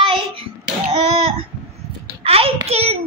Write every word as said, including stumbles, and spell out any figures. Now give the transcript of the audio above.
I uh, I killed.